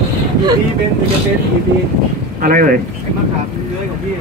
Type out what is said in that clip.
กี่ปีเป็นถึงจะเป็นกี่ปี อะไรเอ่ย ไอ้มะขามเลื้อยของพี่